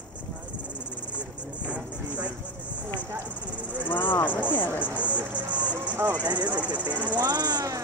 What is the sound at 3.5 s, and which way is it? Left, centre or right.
Cricket, centre.